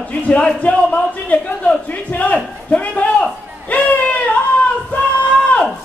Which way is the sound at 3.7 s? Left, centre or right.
Left.